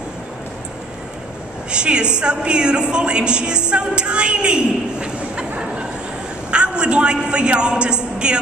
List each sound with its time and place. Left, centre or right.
1.7 s a woman's voice: centre
6.5 s a woman's voice: centre